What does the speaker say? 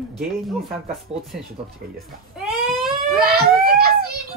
芸人さんかスポーツ選手どっちがいいですか？うわ、難しい。